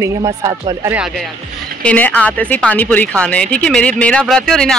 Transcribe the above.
नहीं हमारे साथ वाले, अरे आ गए आ गए। इन्हें आते से पानी पूरी खाने हैं, ठीक है। मेरा व्रत है और इन्हें।